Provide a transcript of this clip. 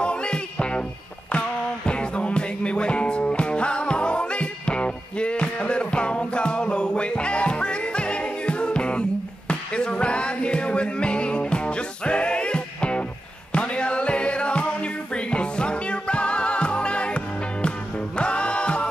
Only, oh, please don't make me wait. I'm only, yeah, a little phone call away. Everything you need is right here with me. Just say it, honey, I lay it on you free. 'Cause I'm here all night.